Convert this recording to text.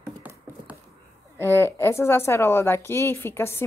Essas acerolas daqui fica se